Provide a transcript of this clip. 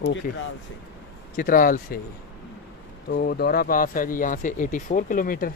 Okay, Chitral से। तो दौरा पास है जी यहाँ से 84 किलोमीटर।